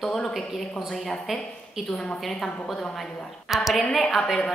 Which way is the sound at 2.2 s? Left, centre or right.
Centre.